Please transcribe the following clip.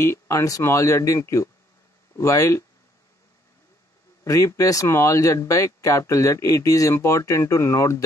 And small z in Q. While replace small z by capital Z, it is important to note.